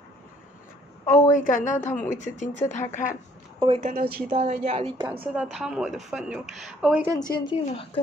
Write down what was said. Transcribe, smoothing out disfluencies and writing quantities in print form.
欧维感到汤姆一直盯着他看。欧维感到极大的压力，感受到汤姆的愤怒。欧维更坚定了。更。